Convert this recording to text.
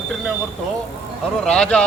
ಹೊರತು ಅವರು ರಾಜ.